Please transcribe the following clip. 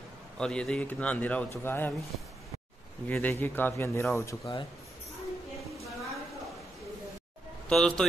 और ये देखिए कितना अंधेरा हो चुका है अभी, ये देखिए काफ़ी अंधेरा हो चुका है। तो दोस्तों।